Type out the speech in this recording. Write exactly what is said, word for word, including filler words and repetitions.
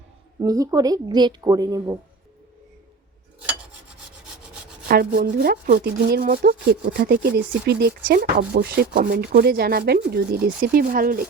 মিহি করে গ্রেট করে নেব। আর বন্ধুরা, প্রতিদিনের মতো কে কোথা থেকে রেসিপি দেখছেন অবশ্যই কমেন্ট করে জানাবেন। যদি রেসিপি ভালো লেগে।